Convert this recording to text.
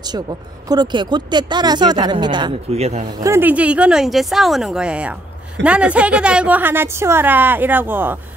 치우고 그렇게 그때 따라서 다릅니다. 두 개 다. 그런데 이제 이거는 이제 싸우는 거예요. 나는 세 개 달고 하나 치워라 이라고.